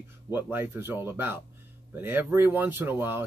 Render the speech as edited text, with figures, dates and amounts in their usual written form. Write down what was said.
what life is all about. But every once in a while,